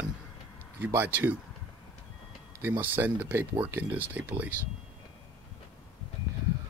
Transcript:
If you buy two, they must send the paperwork into the state police.